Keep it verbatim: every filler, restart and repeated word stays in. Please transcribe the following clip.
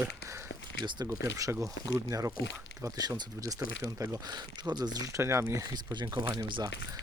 dwudziestego pierwszego grudnia roku dwa tysiące dwudziestego piątego. Przychodzę z życzeniami i z podziękowaniem za